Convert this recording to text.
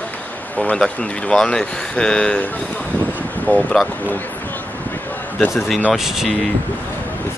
W momentach indywidualnych, po braku decyzyjności.